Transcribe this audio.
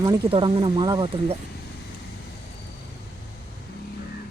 மணிக்கு தொடங்கின மழை பார்த்துருங்க.